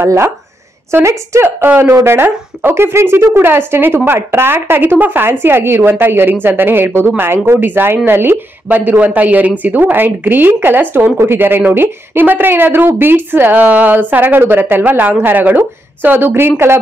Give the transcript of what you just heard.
ಅಲ್ಲ. So next ನೋಡೋಣ. Okay friends, ಇದು ಕೂಡ ಅಷ್ಟೇನೆ ತುಂಬಾ ಅಟ್ರಾಕ್ಟ್ ಆಗಿ ತುಂಬಾ ಫ್ಯಾನ್ಸಿ ಆಗಿ ಇರುವಂತ ಇಯರಿಂಗ್ಸ್ ಅಂತಾನೆ ಹೇಳ್ಬೋದು. ಮ್ಯಾಂಗೋ ಡಿಸೈನ್ ನಲ್ಲಿ ಬಂದಿರುವಂತ ಇಯರಿಂಗ್ಸ್ ಇದು. And green colour stone ಕೊಟ್ಟಿದ್ದಾರೆ ನೋಡಿ. ನಿಮ್ಮ ಹತ್ರ ಏನಾದ್ರೂ ಬೀಡ್ಸ್ ಸರಗಳು ಬರುತ್ತಲ್ವಾ, ಲಾಂಗ್ ಹಾರಗಳು, ಸೊ ಅದು ಗ್ರೀನ್ ಕಲರ್.